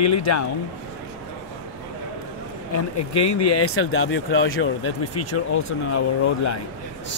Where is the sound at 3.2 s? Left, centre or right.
Left.